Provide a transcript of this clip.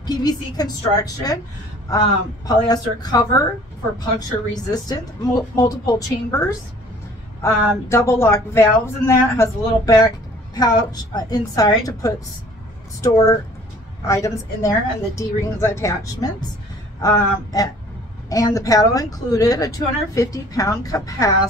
PVC construction, polyester cover for puncture resistant, multiple chambers, double lock valves in that, has a little back pouch inside to put store items in there, and the D-rings attachments, and the paddle included, a 250 pound capacity.